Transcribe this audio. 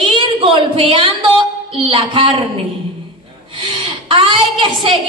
Golpeando la carne. Hay que seguir.